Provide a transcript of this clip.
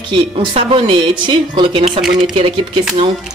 Aqui um sabonete, coloquei na saboneteira aqui porque senão